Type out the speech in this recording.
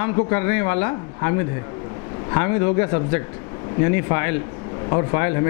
काम को करने वाला हामिद है। हामिद हो गया सब्जेक्ट यानी फ़ाइल, और फ़ाइल हमें।